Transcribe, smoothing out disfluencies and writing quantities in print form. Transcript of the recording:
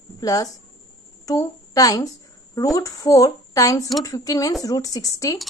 Plus 2 times root 4 times root 15 means root 60.